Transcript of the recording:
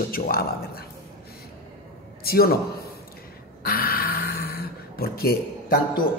18ava, ¿verdad? ¿Sí o no? Ah, porque tanto